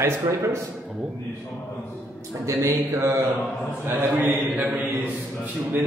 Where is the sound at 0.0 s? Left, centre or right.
Right.